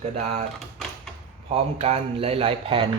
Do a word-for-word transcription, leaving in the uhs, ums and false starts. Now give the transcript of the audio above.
กระดาษพร้อมกันหลาย ๆ แผ่น